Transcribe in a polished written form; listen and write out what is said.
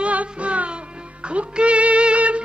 وفا وكيف.